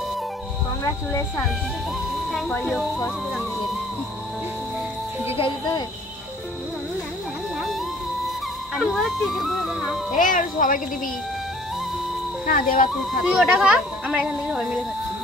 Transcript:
Congratulations for your first chicken. কি খাই দিতে হবে? আমি বলছি না। এ আর সবাইকে দিবি না, দেবা তুই খা। তুই ওটা খা, আমরা এখান থেকে সবাই মিলে খাচ্ছি।